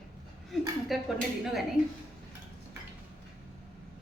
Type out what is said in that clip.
ఇంకా కొన్ని తిను కానీ.